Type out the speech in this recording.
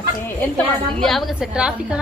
ಎಂತ ಮಾಡುದು ಇಲ್ಲಿ? ಯಾವಾಗ ಸಹ ಟ್ರಾಫಿಕ್.